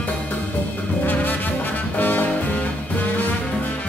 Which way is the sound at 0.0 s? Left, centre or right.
Left.